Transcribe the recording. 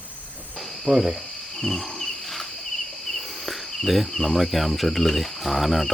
പോരെ. ദേ നമ്മുടെ ക്യാമ്പ് ഷെഡിൽ ദേ ആന കേട്ടോ.